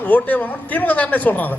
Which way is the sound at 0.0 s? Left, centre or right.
Left.